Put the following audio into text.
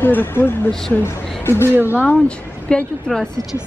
Аэропорт большой. Иду я в лаунж. 5 утра сейчас.